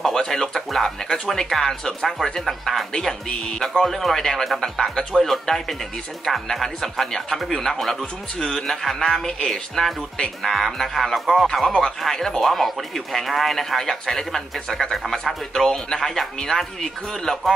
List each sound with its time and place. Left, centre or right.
0.0 s speech: centre
2.9 s speech: centre
3.8 s speech: centre
11.6 s speech: centre